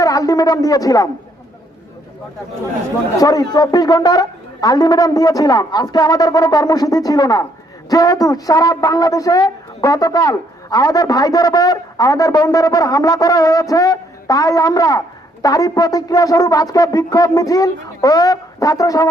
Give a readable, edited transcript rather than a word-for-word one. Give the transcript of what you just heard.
Ultimatum দিয়েছিলাম, sorry 24 ঘন্টার ultimatum দিয়েছিলাম। আজকে আমাদের কোনো কর্মসূচি ছিল না, যেহেতু সারা বাংলাদেশে গতকাল আমাদের ভাইদের উপর, আমাদের বোনদের উপর হামলা করা হয়েছে, তাই আমরা তারই প্রতিক্রিয়া স্বরূপ আজকে বিক্ষোভ মিছিল ও ছাত্র।